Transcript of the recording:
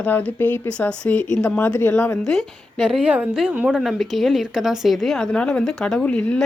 அதாவது பேய் பிசாசு இந்த மாதிரியெல்லாம் வந்து நிறையா வந்து மூட நம்பிக்கைகள் இருக்க தான் செய்யுது. அதனால வந்து கடவுள் இல்லை.